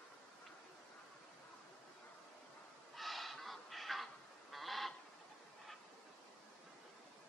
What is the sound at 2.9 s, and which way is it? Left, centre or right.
Goose, centre.